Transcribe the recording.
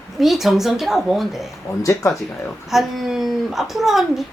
이 정성기라고 보면 돼. 언제까지 가요? 그게? 한 앞으로 한